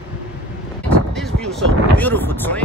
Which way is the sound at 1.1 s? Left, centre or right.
Centre.